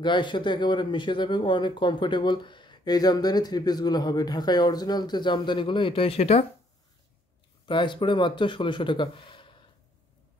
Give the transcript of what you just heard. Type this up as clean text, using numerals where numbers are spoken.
গায়ের সাথে একেবারে মিশে যাবে, অনেক কমফোর্টেবল এই জামদানি থ্রি পিসগুলো হবে। ঢাকায় অরিজিনাল যে জামদানিগুলো এটাই সেটা। প্রাইস পড়ে মাত্র 1600 টাকা।